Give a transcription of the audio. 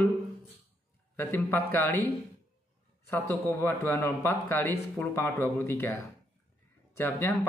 Berarti 4 kali 1,204 kali 10 pangkat 23. Jawabnya.